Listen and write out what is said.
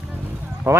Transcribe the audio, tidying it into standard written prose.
ประมา